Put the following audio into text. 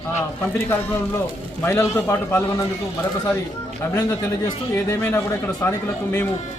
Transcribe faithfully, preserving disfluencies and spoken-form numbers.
పంపిణీ కార్యక్రమంలో మహిళలతో పాటు పాల్గొన్నందుకు మరొకసారి అభినందన తెలియజేస్తూ, ఏదేమైనా కూడా ఇక్కడ స్థానికులకు మేము.